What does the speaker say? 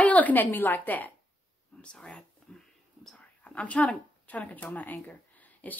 Are you looking at me like that? I'm sorry. I'm sorry. I'm trying to control my anger. It's